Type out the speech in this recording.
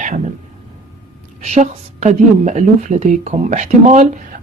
الحمل. شخص قديم مألوف لديكم، احتمال.